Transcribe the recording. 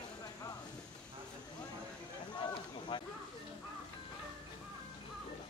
No.